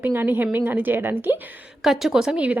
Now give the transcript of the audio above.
కానీ హెమ్మింగ్ కానీ చేయడానికి ఖర్చు కోసం ఈ విధంగా.